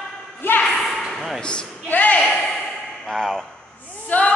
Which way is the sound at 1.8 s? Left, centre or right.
Left.